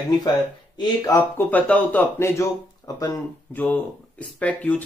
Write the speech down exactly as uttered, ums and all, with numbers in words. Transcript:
Magnifier. एक आपको पता हो तो अपने जो अपन जो स्पेक यूज।